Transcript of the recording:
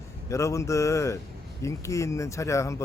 여러분들 인기 있는 차량 한번.